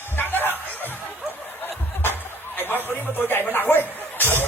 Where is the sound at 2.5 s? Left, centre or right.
Left.